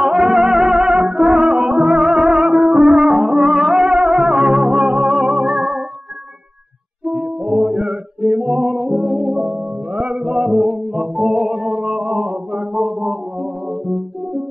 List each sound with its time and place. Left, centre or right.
0.0 s music: centre
7.1 s music: right